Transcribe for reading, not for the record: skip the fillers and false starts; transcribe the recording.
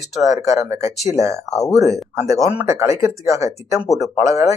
மினிஸ்டரா இருக்கார் அந்த கட்சியில. அவரு அந்த கவர்மெண்ட்டை கலைக்கிறதுக்காக திட்டம் போட்டு பல வேலை.